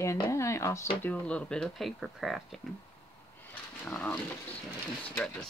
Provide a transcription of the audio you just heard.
And then I also do a little bit of paper crafting. See if I can spread this.